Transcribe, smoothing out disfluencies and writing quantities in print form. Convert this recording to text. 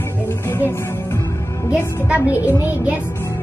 MP guys. Guys, kita beli ini guys.